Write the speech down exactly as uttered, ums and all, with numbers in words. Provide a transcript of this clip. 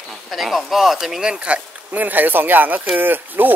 ภายในกล่องก็จะมีเงื่อนไขเงื่อนไขอยู่สองอย่างก็คือรูป